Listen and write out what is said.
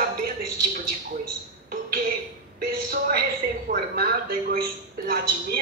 Sabendo esse tipo de coisa. Porque pessoa recém-formada, igual lá de